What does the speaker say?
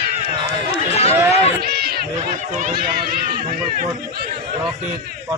মেহবুব চৌধুরী আমাদের মঙ্গলকোট ব্লকের।